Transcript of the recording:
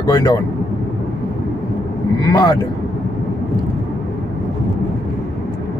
Going down. Mad.